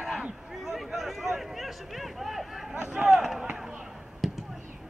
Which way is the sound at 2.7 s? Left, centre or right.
Right.